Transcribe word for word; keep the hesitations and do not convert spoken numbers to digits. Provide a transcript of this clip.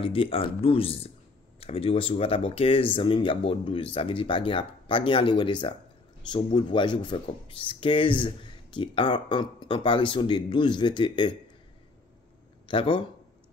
Validé en douze. Ça veut dire, si vous va d'abord quinze, même il y a bon douze. Ça veut dire pas gain pas gain aller de ça. Son boule pour jouer pour faire comme quinze qui en, en, en apparition de douze vingt et un. D'accord?